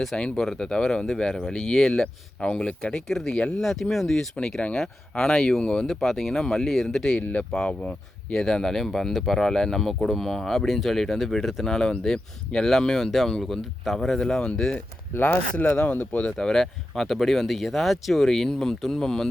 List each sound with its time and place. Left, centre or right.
0.2 s speech: centre
7.2 s speech: left
15.2 s speech: left; by 19.3 s centre